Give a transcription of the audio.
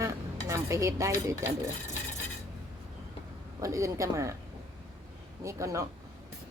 นำไปเฮ็ดได้เด้อจ้ะเด้อ ก่อนอื่นก็มา นี่ก็เนาะ